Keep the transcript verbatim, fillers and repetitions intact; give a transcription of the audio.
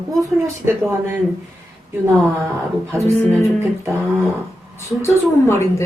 소녀시대도 하는 윤아로 봐줬으면 음. 좋겠다. 진짜 좋은 말인데.